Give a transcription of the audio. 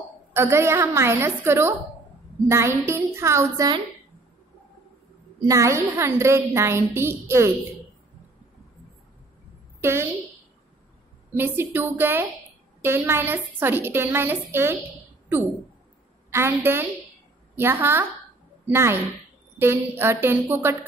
अगर यहाँ माइनस करो 19,998, 10 में से 2 गए, 10 minus 8 2, and then यहाँ 9, 10 को कट।